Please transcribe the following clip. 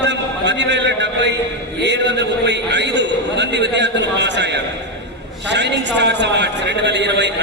10,070,735 మంది విద్యార్థులు పాస్ అయ్యారు. Shining stars awards 2020.